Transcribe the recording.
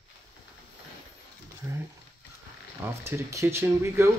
All right, off to the kitchen we go.